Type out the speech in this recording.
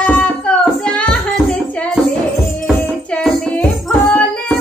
को ब्याहन चले, चले भोले।